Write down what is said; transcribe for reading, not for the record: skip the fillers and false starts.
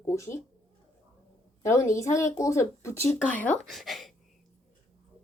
꽃이? 여러분, 이상의 꽃을 붙일까요?